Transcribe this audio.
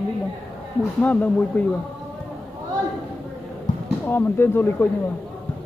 នេះបាទ មួយស្មើមិនដឹង1-2បាទ។ អូមែនទែនសូលីគុជនេះបាទ។